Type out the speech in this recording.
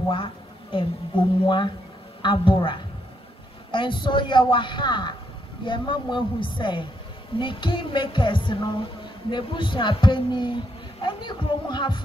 Gomoa Abura. Nso yɛwɔ ha a yɛma mo ahu sɛ ne kingmakers no, n'abusuapanin ne kurom ha.